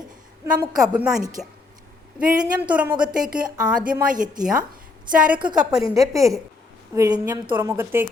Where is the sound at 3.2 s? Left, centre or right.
Right.